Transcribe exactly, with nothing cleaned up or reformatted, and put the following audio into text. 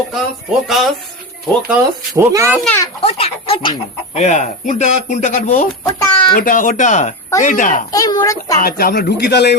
Focus, focus, focus, focus. না না, ওটা ওটা। হ্যাঁ, কোনটা কোনটা কাটবো? ওটা। ওটা, ওটা, এটা। এই মোড়কটা। আচ্ছা, আমরা ঢুকি তাহলে।